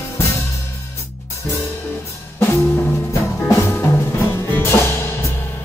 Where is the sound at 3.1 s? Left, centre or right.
Left.